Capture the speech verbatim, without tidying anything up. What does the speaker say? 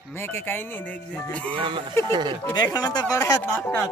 मैं के कहीं नहीं देख देखना तो पड़े।